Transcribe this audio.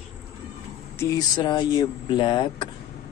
तीसरा ये ब्लैक।